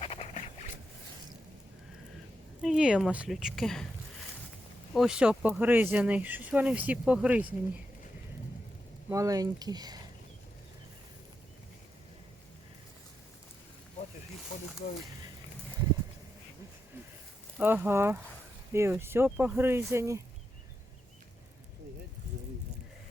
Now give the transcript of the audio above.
Є маслючки. Ось о, погризяний. Щось вони всі погризяні. Маленькі. Бачиш, їх полюбляють жучки. Ага. І ось о погризяні. Цей геть згризаний.